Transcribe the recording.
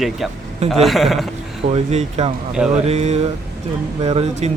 ജയിക്കാം. ജയിക്കാം, പോയി ജയിക്കാം. അതൊരു വേറൊരു ചിന്ത.